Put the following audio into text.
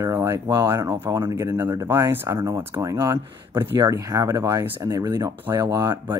They're like, well, I don't know if I want them to get another device. I don't know what's going on. But if you already have a device and they really don't play a lot, but